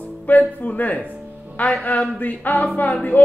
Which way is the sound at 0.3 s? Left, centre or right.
Left.